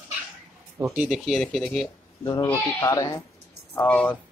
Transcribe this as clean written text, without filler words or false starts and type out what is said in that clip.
रोटी देखिए देखिए देखिए, दोनों रोटी खा रहे हैं। और।